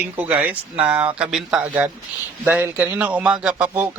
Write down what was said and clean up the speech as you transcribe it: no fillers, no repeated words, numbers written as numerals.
Ko guys, na kabinta agad dahil kaninang umaga pa po.